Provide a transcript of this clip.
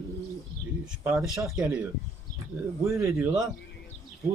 Padişah geliyor. Buyur ediyorlar. Bu